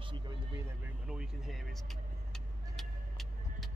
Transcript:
You go in the relay room and all you can hear is.